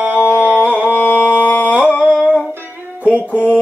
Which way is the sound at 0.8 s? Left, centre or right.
Right.